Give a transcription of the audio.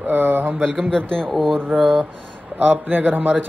हम welcome करते हैं। और आपने अगर हमारा